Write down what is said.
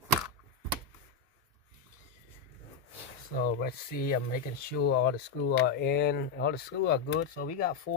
So let's see, I'm making sure all the screws are in. All the screws are good. So we got four.